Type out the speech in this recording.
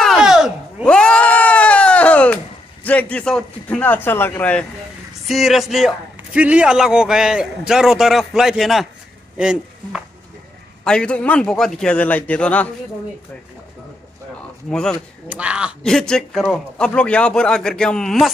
Wow! Check this out, कितना अच्छा लग रहा है। Seriously, feel ही अलग हो गया है। चारों तरफ लाइट है ना। एंड अभी तो iman boga dikhi ase light te to na. मजा। ये चेक करो, आप लोग यहाँ पर आकर के मस्त।